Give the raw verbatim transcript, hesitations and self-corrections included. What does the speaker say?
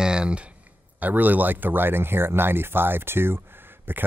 And I really like the writing here at ninety-five too, because